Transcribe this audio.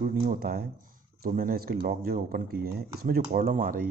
नहीं होता है। तो मैंने इसके लॉक जो ओपन किए हैं, इसमें जो प्रॉब्लम आ रही।